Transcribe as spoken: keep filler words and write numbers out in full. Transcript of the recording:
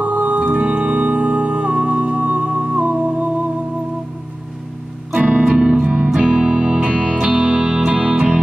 (no speech)